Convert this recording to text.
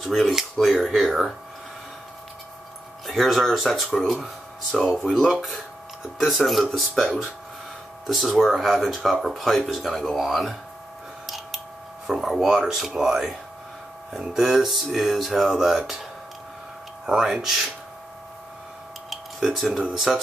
It's really clear here. Here's our set screw. So if we look at this end of the spout, this is where our half-inch copper pipe is going to go on from our water supply. And this is how that wrench fits into the set.